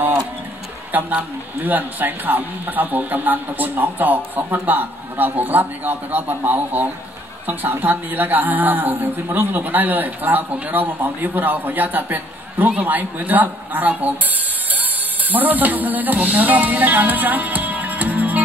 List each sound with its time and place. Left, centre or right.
0.9 s a man's voice: right
15.3 s speech: right